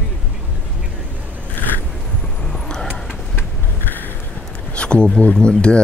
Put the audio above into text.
Scoreboard went dead.